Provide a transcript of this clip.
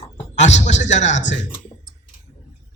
আশেপাশে যারা আছে।